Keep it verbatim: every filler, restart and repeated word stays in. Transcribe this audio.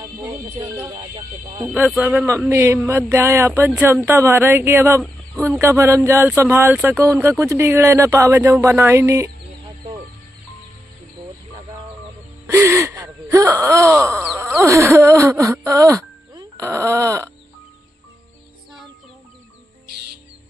बहुत ज्यादा। बस हमें मम्मी हिम्मत दे, अपन क्षमता भरे कि अब हम उनका भरम जाल संभाल सको, उनका कुछ बिगड़े ना पावे जो बनाई नहीं। शांत रहो दीदी।